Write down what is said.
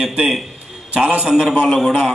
చెప్తే చాలా సందర్భాల్లో కూడా.